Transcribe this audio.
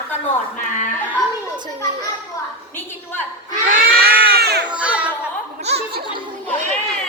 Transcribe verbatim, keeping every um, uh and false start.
ตลอดมา มีกี่ตัว ห้าตัว อ้าวเหรอ